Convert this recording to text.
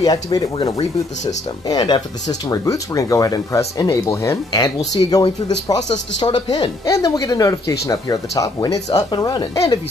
Deactivate it, we're going to reboot the system. And after the system reboots, we're going to go ahead and press Enable HEN, and we'll see it going through this process to start up HEN. And then we'll get a notification up here at the top when it's up and running. And if you